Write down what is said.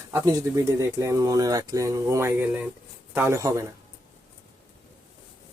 আপনি যদি ভিডিও দেখলেন, মনে রাখলেন, ঘুমাই গেলেন, তাহলে হবে না।